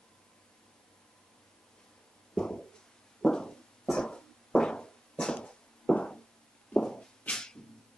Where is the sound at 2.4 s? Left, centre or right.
Centre.